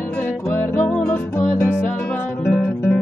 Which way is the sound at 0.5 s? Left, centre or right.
Centre.